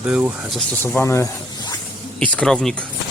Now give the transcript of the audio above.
Był zastosowany iskrownik.